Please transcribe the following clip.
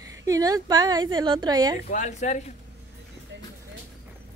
Y no es paja, dice el otro allá. ¿Cuál, Sergio?